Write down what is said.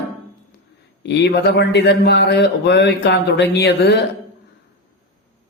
ഈ മതപണ്ഡിതന്മാർ ഉപയോഗിക്കാൻ തുടങ്ങിയത്.